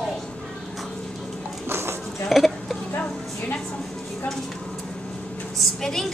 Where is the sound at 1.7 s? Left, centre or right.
Right.